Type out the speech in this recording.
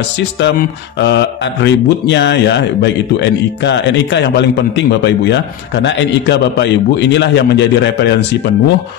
Sistem atributnya ya, baik itu NIK yang paling penting Bapak Ibu ya, karena NIK Bapak Ibu inilah yang menjadi referensi penuh.